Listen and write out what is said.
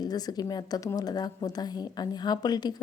जसं की मी आता तुम्हाला दाखवत आहे. आणि हा पलटी.